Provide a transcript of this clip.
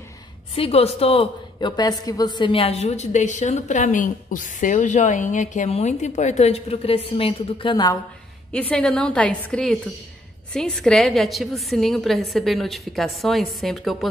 Se gostou, eu peço que você me ajude deixando para mim o seu joinha, que é muito importante para o crescimento do canal. E se ainda não está inscrito, se inscreve e ativa o sininho para receber notificações sempre que eu postar.